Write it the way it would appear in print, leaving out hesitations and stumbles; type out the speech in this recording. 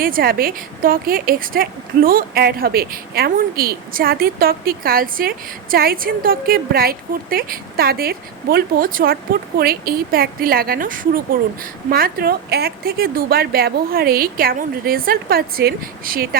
যাবে, ত্বকে extra glow add হবে। এমনকি যাদের ত্বকটি কালচে, চাইছেন ত্বককে ব্রাইট করতে, তাদের বলবো চটপট করে এই প্যাকটি লাগানো শুরু করুন। মাত্র 1 থেকে 2 বার ব্যবহারেই কেমন রেজাল্ট পাচ্ছেন সেটা।